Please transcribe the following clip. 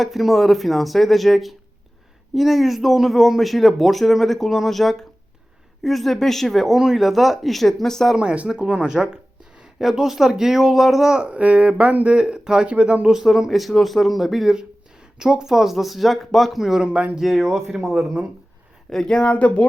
Firmaları finanse edecek. Yine %10'u ve 15'i ile borç ödemede kullanacak. %5'i ve 10'uyla da işletme sermayesini kullanacak. Ya dostlar, GYO'larda ben de takip eden dostlarım, eski dostlarım da bilir. Çok fazla sıcak bakmıyorum ben GYO firmalarının. Genelde borç